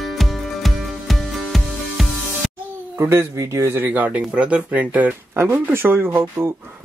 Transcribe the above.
Today's video is regarding Brother printer. I'm going to show you how to